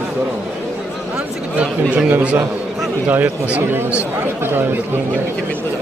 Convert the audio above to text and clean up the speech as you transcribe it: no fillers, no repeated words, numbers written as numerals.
Rabbim cümlemize hidayet nasip eylesin. Hidayetlerinde.